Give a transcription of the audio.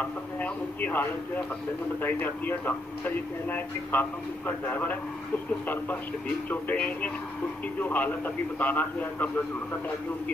है उनकी हालत जो है खतरे में बताई जाती है। डॉक्टर का ये कहना है कि कासम उसका ड्राइवर है, उसके सर पर शदीद चोटें हैं। उसकी जो हालत अभी बताना जो है कब्ल वक्त है कि उनकी।